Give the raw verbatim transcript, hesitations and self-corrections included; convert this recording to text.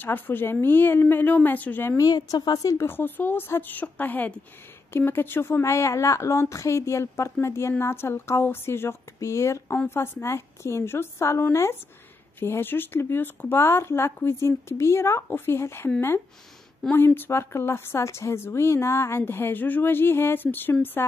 تعرفوا جميع المعلومات وجميع التفاصيل بخصوص هاد الشقة هذه. كما كتشوفوا معايا على l'entrée ديال l'appartement ديالنا تلقاو séjour كبير، en face معاه كاين جوج صالونات، فيها جوج البيوت كبار، la cuisine كبيرة وفيها الحمام. المهم تبارك الله فصالتها زوينة، عندها جوج واجهات مشمسه.